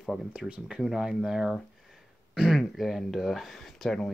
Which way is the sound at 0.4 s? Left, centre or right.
Centre.